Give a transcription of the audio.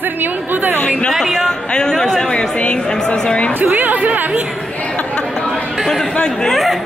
Hacer ni un puto comentario. No, I don't understand what you're saying. I'm so sorry. Tu vida va a ser una mierda. What the fuck, dude?